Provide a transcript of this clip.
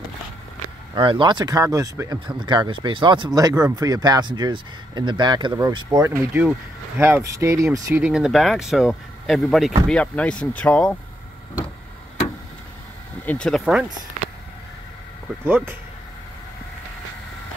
All right, lots of cargo space, lots of legroom for your passengers in the back of the Rogue Sport. And we do have stadium seating in the back, so everybody can be up nice and tall. And into the front, quick look.